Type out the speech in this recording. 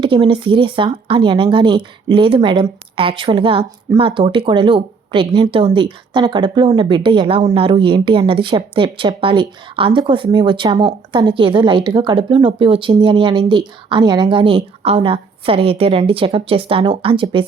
ఏమైనా సీరియసా అని అనగానే, లేదు మేడం, యాక్చువల్గా మా తోటి కోడలు ప్రెగ్నెంట్తో ఉంది. తన కడుపులో ఉన్న బిడ్డ ఎలా ఉన్నారు ఏంటి అన్నది చెప్పాలి, అందుకోసమే వచ్చాము. తనకి ఏదో లైట్గా కడుపులో నొప్పి వచ్చింది అని అనింది అని అనగానే, అవునా, సరే అయితే రండి చెకప్ చేస్తాను అని చెప్పేసి.